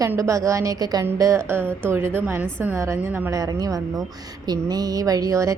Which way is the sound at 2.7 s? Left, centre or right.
Right.